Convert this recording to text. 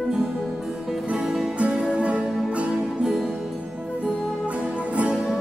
(no speech)